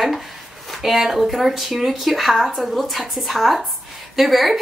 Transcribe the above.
And look at our two new cute hats, our little Texas hats. They're very